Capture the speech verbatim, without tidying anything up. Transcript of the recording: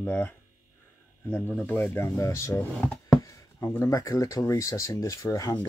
There, and then run a blade down there. So I'm going to make a little recess in this for a handle.